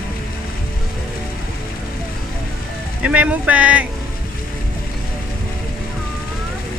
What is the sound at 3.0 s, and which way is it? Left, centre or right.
Speech, centre.